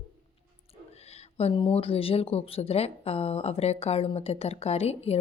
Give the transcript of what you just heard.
ಒಂದು 3 ವಿಷಲ್ ಕೂಗ್ಸಿದ್ರೆ ಅವರೆಕಾಳು ಮತ್ತು ತರಕಾರಿ.